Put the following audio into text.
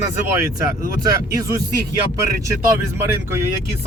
Називаються. Оце із усіх я перечитав із Маринкою, які.